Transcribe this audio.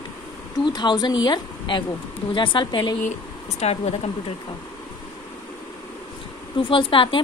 2000 year ago. 2000 साल पहले ये स्टार्ट हुआ था कंप्यूटर का। ट्रू फॉल्स पे आते हैं।